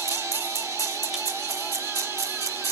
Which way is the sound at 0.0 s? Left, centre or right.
Right.